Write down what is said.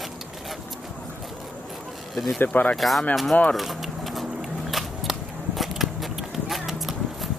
Venite para acá, mi amor.